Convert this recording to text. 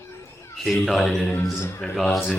Şehit ailelerimize ve gazilerimize.